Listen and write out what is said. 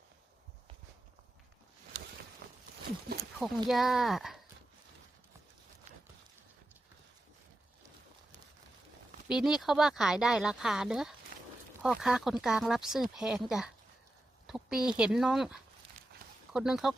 พงหญ้า ปีนี้เขาว่าขายได้ราคาเด้อ พ่อค้าคนกลางรับซื้อแพงจ้ะ ทุกปีเห็นน้อง คนนึงเขา